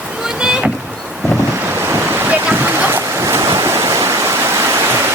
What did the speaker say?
Monnaie.